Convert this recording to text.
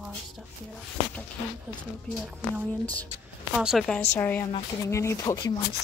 Lot of stuff here if I can, because it'll be like millions. Also, guys, sorry I'm not getting any Pokemon.